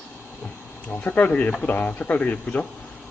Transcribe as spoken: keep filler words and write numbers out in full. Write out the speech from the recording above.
어, 색깔 되게 예쁘다. 색깔 되게 예쁘죠?